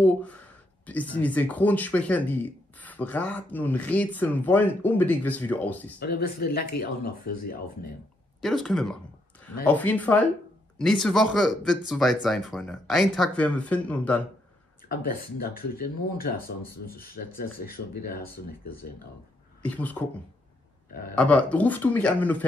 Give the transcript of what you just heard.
Ist die Synchronsprecher, die raten und rätseln und wollen unbedingt wissen, wie du aussiehst. Oder müssen wir Lucky auch noch für sie aufnehmen? Ja, das können wir machen. Ne? Auf jeden Fall, nächste Woche wird es soweit sein, Freunde. Einen Tag werden wir finden und dann... Am besten natürlich den Montag, sonst setze ich schon wieder, hast du nicht gesehen, auf. Ich muss gucken. Ja. Aber ruf du mich an, wenn du